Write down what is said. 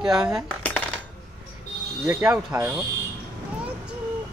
क्या है ये, क्या उठाए हो?